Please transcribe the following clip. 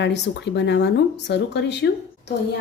સુખડી બનાવવાનું શરૂ કરીશું. તો અહીંયા.